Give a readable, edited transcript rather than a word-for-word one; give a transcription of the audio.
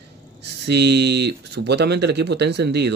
Si supuestamente el equipo está encendido.